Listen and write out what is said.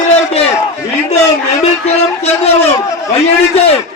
വീണ്ടും എമിൽസണും സംഘവും കൈയടിച്ച്.